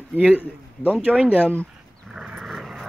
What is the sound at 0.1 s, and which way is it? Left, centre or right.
Speech, right.